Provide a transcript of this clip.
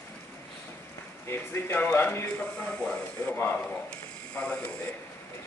続いて乱流拡散光なんですけど、一般座標で。